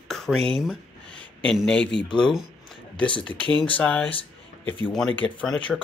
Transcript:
Cream in navy blue. This is the king size. If you want to get furniture,